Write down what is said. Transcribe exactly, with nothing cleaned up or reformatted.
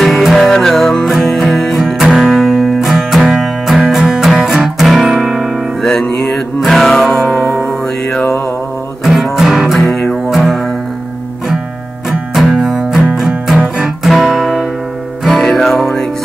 The enemy. Then you'd know you're the lonely one. They don't exist.